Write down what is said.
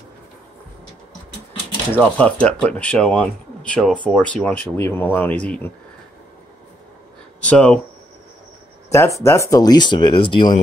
He's all puffed up, putting a show on, show of force. He wants you to leave him alone. He's eating. So that's the least of it, is dealing